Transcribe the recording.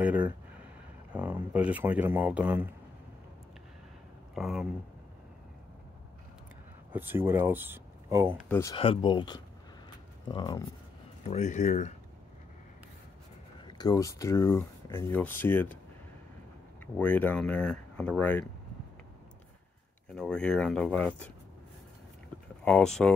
Later, but I just want to get them all done. Let's see what else. Oh, this headbolt right here goes through, and you'll see it way down there on the right and over here on the left. Also,